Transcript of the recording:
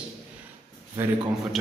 Very comfortable.